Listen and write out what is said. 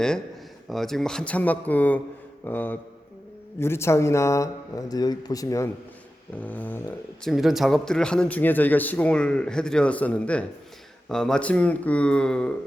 지금 한참 막 유리창이나 이제 여기 보시면 지금 이런 작업들을 하는 중에 저희가 시공을 해드렸었는데 마침 그